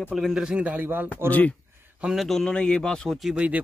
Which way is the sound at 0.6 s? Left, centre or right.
Right.